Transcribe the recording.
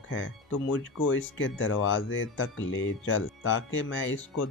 है, तो मुझको इसके दरवाजे तक ले चल ताकि मैं इसको।